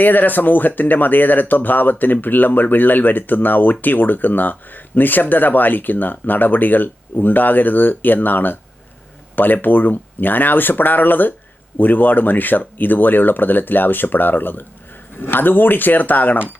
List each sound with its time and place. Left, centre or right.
0.0 s speech: left